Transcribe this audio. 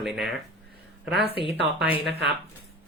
เลยนะ ราศีต่อไปนะครับ